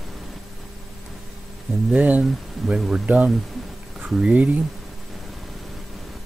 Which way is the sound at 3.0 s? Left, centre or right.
Right.